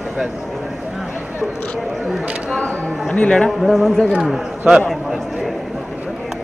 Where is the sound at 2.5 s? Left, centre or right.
Centre.